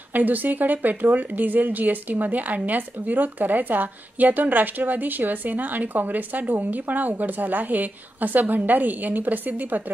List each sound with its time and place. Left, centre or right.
0.1 s a woman's voice: right